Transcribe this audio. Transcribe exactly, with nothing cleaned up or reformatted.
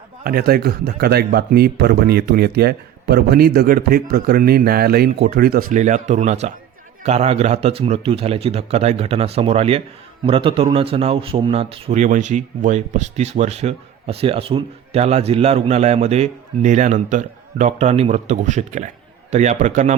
आणि आता एक धक्कादायक बातमी परभणी येथून येते आहे. परभणी दगडफेक प्रकरणी न्यायालयीन कोठडीत असलेल्या तरुणाचा कारागृहातच मृत्यू झाल्याची धक्कादायक घटना समोर आली आहे. मृत तरुणाचं नाव सोमनाथ सूर्यवंशी, वय पस्तीस वर्ष असे असून त्याला जिल्हा रुग्णालयामध्ये नेल्यानंतर डॉक्टरांनी मृत घोषित केलं आहे. तर या प्रकरणा.